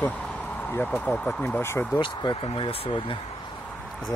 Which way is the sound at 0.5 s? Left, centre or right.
Left.